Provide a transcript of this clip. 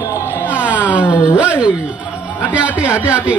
Woi. Hati-hati, hati-hati.